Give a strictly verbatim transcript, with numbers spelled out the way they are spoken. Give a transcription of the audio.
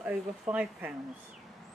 Over five pounds.